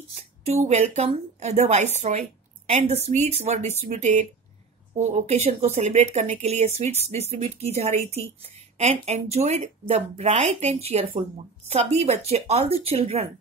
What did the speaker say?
To welcome the viceroy and the sweets were distributed. वो occasion को celebrate करने के लिए स्वीट्स डिस्ट्रीब्यूट की जा रही थी। And enjoyed the bright and cheerful mood. सभी बच्चे, all the children.